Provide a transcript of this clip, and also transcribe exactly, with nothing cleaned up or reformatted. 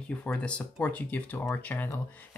You for the support you give to our channel.